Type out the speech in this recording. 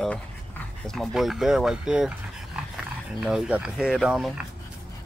So that's my boy Bear right there. You know, he got the head on him.